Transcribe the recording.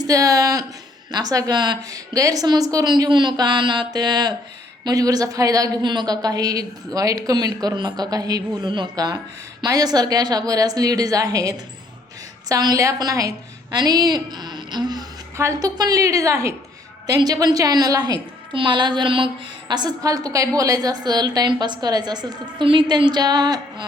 असा गैरसमज करून घेऊ नका ना त्या मजबुरीचा फायदा घेऊ नका, काही वाईट कमेंट करू नका, काही बोलू नका. माझ्यासारख्या अशा बऱ्याच लेडीज आहेत, चांगल्या पण आहेत आणि फालतू पण लेडीज आहेत, त्यांचे पण चॅनल आहेत. तुम्हाला जर मग असंच फालतू काही बोलायचं असेल, टाईमपास करायचं असेल, तर तुम्ही त्यांच्या.